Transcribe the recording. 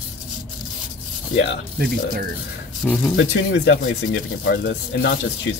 Yeah. Maybe third. But tuning was definitely a significant part of this, and not just choosing.